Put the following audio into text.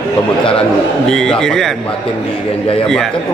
Pemekaran di Irian, kabupaten di Irian Jaya, bahkan.